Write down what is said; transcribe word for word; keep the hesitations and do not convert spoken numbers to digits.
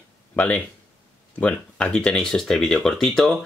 ¿Vale? Bueno, aquí tenéis este vídeo cortito.